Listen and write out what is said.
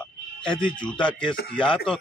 यदि झूठा केस किया तो।